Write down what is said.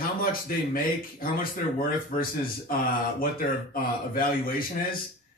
How much they make, how much they're worth versus what their evaluation is.